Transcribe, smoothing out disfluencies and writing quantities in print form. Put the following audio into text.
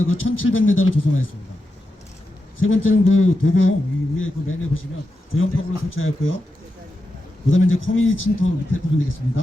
그 1,700m를 조성하였습니다. 세 번째는 그 도봉 이 위에 그 맨에 보시면 조형 퍼골라 설치하였고요. 그다음에 이제 커뮤니티 쉼터 밑에 부분 되겠습니다.